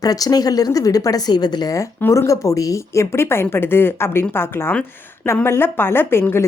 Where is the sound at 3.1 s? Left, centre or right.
Left.